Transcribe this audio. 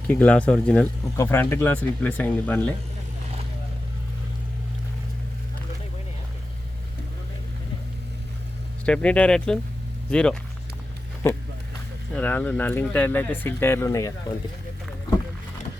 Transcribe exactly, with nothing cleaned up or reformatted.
Glass original, ఒక front glass replace అయింది బండ్లే. Stepney tyre ఎట్లుంది? జీరో. రాళ్ళు నల్లింగ్ టైర్లు అయితే సిల్ టైర్లు ఉన్నాయి కదా కొంత.